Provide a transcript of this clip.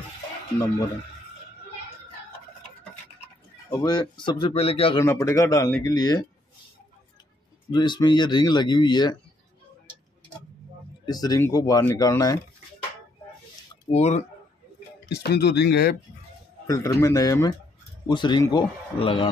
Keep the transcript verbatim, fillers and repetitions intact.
Number है। अब सबसे पहले क्या करना पड़ेगा डालने के लिए, जो इसमें ये रिंग लगी हुई है, इस रिंग को बाहर निकालना है और इसमें जो रिंग है फिल्टर में नए में, उस रिंग को लगाना।